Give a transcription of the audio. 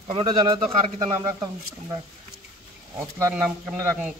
কমেন্টে জানাও তো কার কিতা নাম রাখতাম আমরা, অতলার নাম কেমনে রাখবো।